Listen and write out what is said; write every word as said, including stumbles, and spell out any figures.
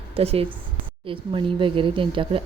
तसेच मणी वगैरे त्यांच्याकडे.